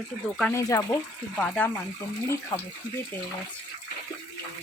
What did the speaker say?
একটু দোকানে যাব, একটু বাদাম আনতে, মুড়ি খাবো, খিদে পেয়ে গেছে।